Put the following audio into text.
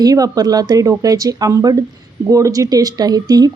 दही वापरला तरी ढोकळ्याची आंबट गोड जी टेस्ट आहे तीही.